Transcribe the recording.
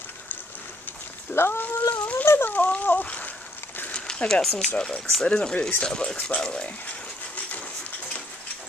La la la la. I got some Starbucks. That isn't really Starbucks, by the way.